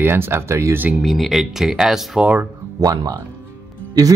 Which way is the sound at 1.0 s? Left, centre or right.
Centre.